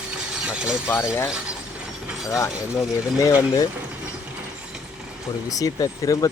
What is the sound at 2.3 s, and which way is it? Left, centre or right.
Speech, left.